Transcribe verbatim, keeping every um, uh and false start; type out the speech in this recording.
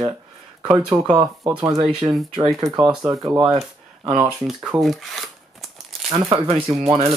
Code Talker, Optimization, Draco Caster, Goliath, and Archfiend's Call. And the fact we've only seen one element.